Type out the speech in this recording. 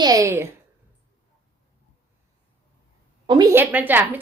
ไอ้ โอ้มีเห็ดมันจ้ะมี